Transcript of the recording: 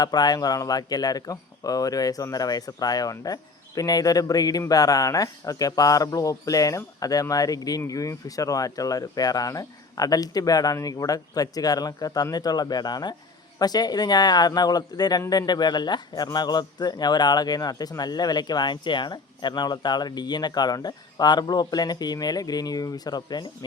പ്രായം കുറവാണ്. ബാക്കി എല്ലാവർക്കും 1 വയസ്സ് 1.5 വയസ്സ് പ്രായമുണ്ട്. പിന്നെ ഇതൊരു ബ്രീഡിംഗ് പെയറാണ്. ഓക്കെ, പാർബ്ലൂ ഒപ്ലൈനും അതേമാതിരി ഗ്രീൻ ഗ്യൂയിങ് ഫിഷറുമായിട്ടുള്ള ഒരു പെയറാണ്. അഡൽട്ട് ബേഡാണ്. എനിക്കിവിടെ ക്ലച്ച് കാര്യങ്ങളൊക്കെ തന്നിട്ടുള്ള ബേഡാണ്. പക്ഷേ ഇത് ഞാൻ എറണാകുളത്ത്, ഇത് രണ്ടും എന്റെ ബേഡല്ല, എറണാകുളത്ത് ഞാൻ ഒരാളെ കയ്യിൽ നിന്ന് അത്യാവശ്യം നല്ല വിലയ്ക്ക് വാങ്ങിച്ചതാണ്. എറണാകുളത്തെ ആളെ DNA കാർഡുണ്ട്. Parblue opaline female, green euwing Fischer opaline.